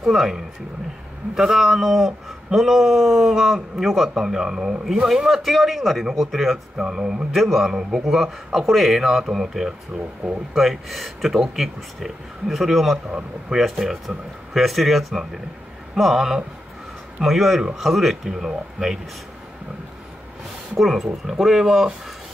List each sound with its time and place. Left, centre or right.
0.0 s speech: centre
7.3 s a man's voice: centre
9.9 s speech: right
10.5 s speech: centre
20.7 s speech: centre